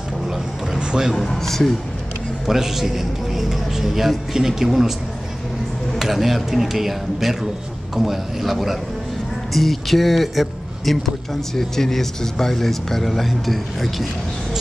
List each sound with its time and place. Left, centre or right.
0.7 s a sound: centre
1.1 s speech: centre
2.4 s a man's voice: centre
5.9 s a man's voice: centre